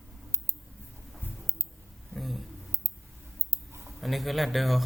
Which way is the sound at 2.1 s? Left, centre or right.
Centre.